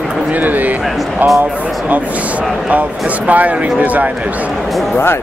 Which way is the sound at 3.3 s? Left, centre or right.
Right.